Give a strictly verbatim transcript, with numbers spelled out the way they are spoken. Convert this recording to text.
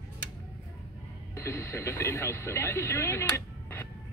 Business simp. That's the in-house simp. That's his in.